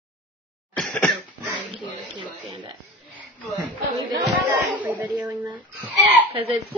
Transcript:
So cute, I can't stand it. Are you videoing that? Because it's.